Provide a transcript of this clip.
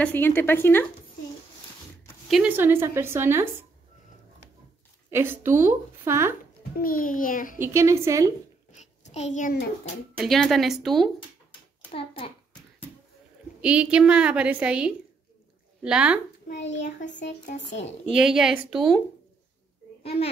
La siguiente página. Sí. ¿Quiénes son esas personas? ¿Es tú, Fa? Miriam. ¿Y quién es él? El Jonathan. ¿El Jonathan es tú? Papá. ¿Y quién más aparece ahí? La María José Caselli. ¿Y ella es tú? Mamá.